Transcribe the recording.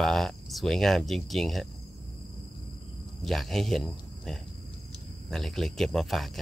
ฟ้าสวยงามจริงๆฮะ อยากให้เห็นนะ น้าเล็กเลยเก็บมาฝากกัน